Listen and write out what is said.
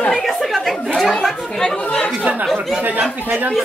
পিছায় যান, পিছায় যান।